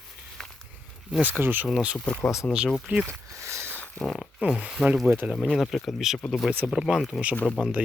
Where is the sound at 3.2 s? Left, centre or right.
Right.